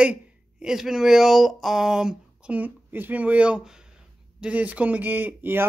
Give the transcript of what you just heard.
It's been real. It's been real. This is Cool McGee. Yeah.